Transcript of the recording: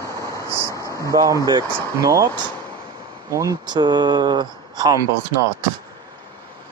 Barmbek Nord und Hamburg Nord.